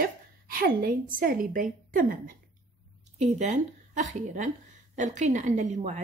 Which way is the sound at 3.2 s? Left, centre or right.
Right.